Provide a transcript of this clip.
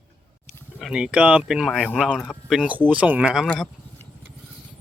อันนี้ก็เป็นหมายของเรานะครับ เป็นคูส่งน้ำนะครับ